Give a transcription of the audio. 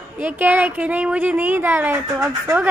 ये कह रहे कि नहीं मुझे नींद आ रहा है, तो अब सो गए।